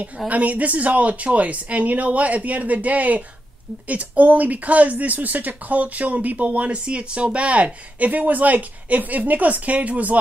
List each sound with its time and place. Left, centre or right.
0.3 s speech: right